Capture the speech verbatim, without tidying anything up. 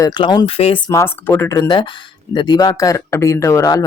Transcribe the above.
Clown face mask போட்டுட்டு இருந்த இந்த திவாகர் அப்படின்ற ஒரு ஆள்.